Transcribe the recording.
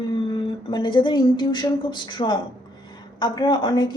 মানে যাদের ইনটিউশন খুব স্ট্রং, আপনারা অনেকেই।